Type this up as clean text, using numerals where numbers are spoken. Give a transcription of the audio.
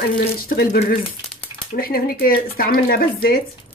انه نشتغل بالرز، ونحن هنيك استعملنا بس زيت.